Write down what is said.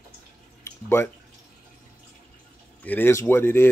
But it is what it